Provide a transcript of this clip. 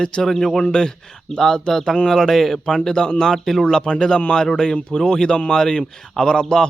വലിച്ചെറിഞ്ഞുകൊണ്ട് തങ്ങളുടെ നാട്ടിലുള്ള പണ്ഡിതന്മാരുടെയും പുരോഹിതന്മാരെയും അവർ അള്ളാഹു.